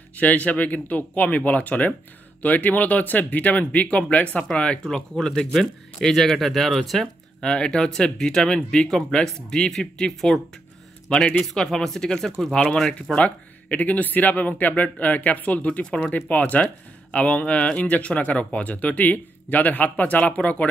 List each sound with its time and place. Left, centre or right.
0.2 s speech: left; by 7.1 s centre
7.4 s speech: centre
11.4 s speech: centre
13.1 s speech: left